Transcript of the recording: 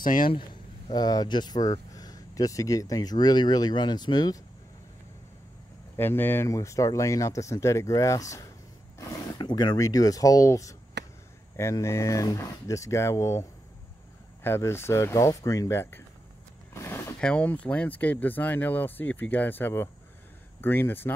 Sand, just to get things really, really running smooth. And then we'll start laying out the synthetic grass. We're going to redo his holes, and then this guy will have his golf green back. Helms Landscape Design LLC. If you guys have a green that's not